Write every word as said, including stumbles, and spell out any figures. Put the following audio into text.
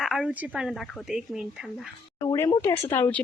आळूची पानं दाखवते, एक मिनिट थांबा. एवढे मोठे असतात आळूचे.